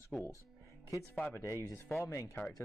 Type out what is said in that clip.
Schools. Kids 5 a Day uses four main characters.